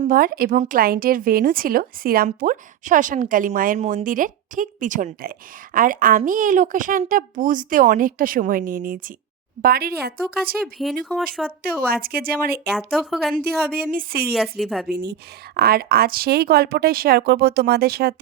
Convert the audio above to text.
এবং ক্লায়েন্টের ভেন্যু ছিল শ্রীরামপুর শ্মশানকালী মায়ের মন্দিরের ঠিক পিছনটায়। আর আমি এই লোকেশানটা বুঝতে অনেকটা সময় নিয়ে নিয়েছি। বাড়ির এত কাছে ভেন্যু হওয়া সত্ত্বেও আজকে যে আমার এত ভোগান্তি হবে আমি সিরিয়াসলি ভাবিনি। আর আজ সেই গল্পটাই শেয়ার করব তোমাদের সাথে।